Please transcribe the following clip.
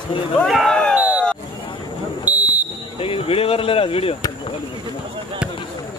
Video गरेर लिएर video.